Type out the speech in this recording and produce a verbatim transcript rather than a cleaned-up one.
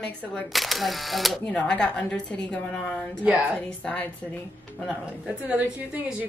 Makes it look like, a, you know, I got under titty going on, top Yeah. titty, side titty. Well, not really. That's another cute thing is you